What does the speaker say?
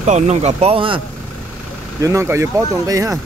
Tao nông cả bao ha. Giờ nông cả giờ bao tuần đây ha.